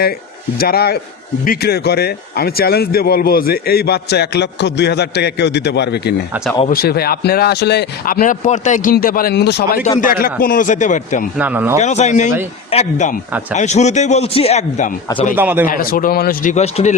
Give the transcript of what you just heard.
যারা বিক্রয় করে, আমি চ্যালেঞ্জ দিয়ে বলবো যে এই বাচ্চা 1,02,000 টাকা কেউ দিতে পারবে কিনা। আচ্ছা, অবশ্যই ভাই, আপনারা আসলে আপনারা পর্দায় কিনতে পারেন, কিন্তু সবাই তো আর আমি কিন্তু এক লাখ পারে না। পনেরো চাইতে পারতাম। না না না, কেন চাই নেই? ভাই। একদম। আচ্ছা। আমি শুরুতেই বলছি একদম, কোনো আচ্ছা ভাই, একটা দামাদামি হবে না। ছোট মানুষ রিকোয়েস্ট।